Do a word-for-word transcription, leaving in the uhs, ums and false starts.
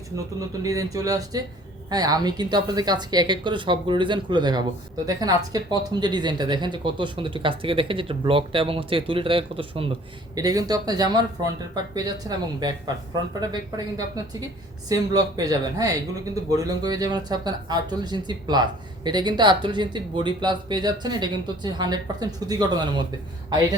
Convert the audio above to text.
নতুন নতুন ডিজাইন চলে আসছে। হ্যাঁ, আমি কিন্তু আপনাদের আজকে এক এক করে সবগুলো ডিজাইন খুলে দেখাবো। তো দেখেন আজকের প্রথম যে ডিজাইনটা দেখেন যে কত সুন্দর, একটু কাছ থেকে দেখেন যেটা ব্লকটা এবং হচ্ছে তুলিটা দেখেন কত সুন্দর। এটা কিন্তু আপনার জামার ফ্রন্টের পার্ট পেয়ে যাচ্ছেন এবং back part, front part আর ব্যাক পার্টে কিন্তু আপনার হচ্ছে কি সেম ব্লক পেয়ে যাবেন। হ্যাঁ, এগুলো কিন্তু বডি লং পেয়ে যাবেন হচ্ছে আপনার আটচল্লিশ ইঞ্চি প্লাস। এটা কিন্তু আটচল্লিশ ইঞ্চি বডি প্লাস পেয়ে যাচ্ছেন। এটা কিন্তু হচ্ছে হান্ড্রেড পার্সেন্ট সুতি কটনের মধ্যে। আর এটা